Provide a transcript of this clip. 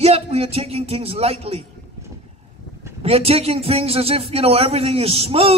Yet we are taking things lightly. We are taking things as if, you know, everything is smooth.